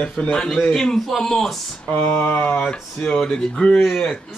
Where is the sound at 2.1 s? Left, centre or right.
Left.